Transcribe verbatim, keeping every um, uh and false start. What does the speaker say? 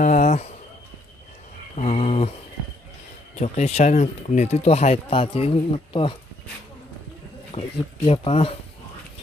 À cho cái sai này cũng này tôi tôi hai ta thì tôi có giúp ya pa.